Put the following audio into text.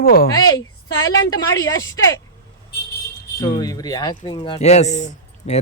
ಏಯ್, ಸೈಲೆಂಟ್ ಮಾಡಿ ಅಷ್ಟೇ. ಸೊ ಇವ್ರು ಯಾಕೆ ಹಿಂಗ? ಎಸ್.